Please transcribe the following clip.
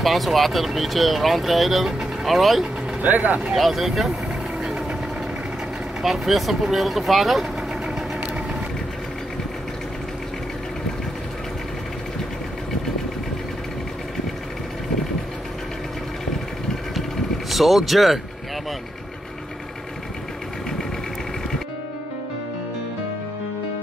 Spaanse water een beetje rondrijden. Alright? Zeker. Ja, zeker. Een paar vissen proberen te vangen. Soldier. Ja, man.